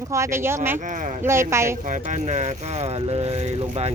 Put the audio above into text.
คอยไปเยอะไหม เลยไป แก่งคอยบ้านนาก็เลยโรงพยาบาล